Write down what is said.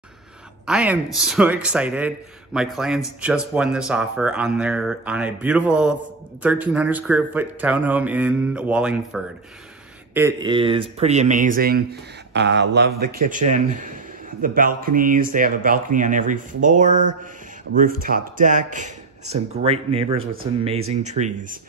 I am so excited. My clients just won this offer on a beautiful 1,300 square foot townhome in Wallingford. It is pretty amazing. Love the kitchen, the balconies. They have a balcony on every floor, rooftop deck, some great neighbors with some amazing trees.